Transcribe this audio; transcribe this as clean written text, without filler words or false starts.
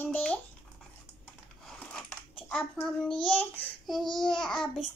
अब हम ये अब।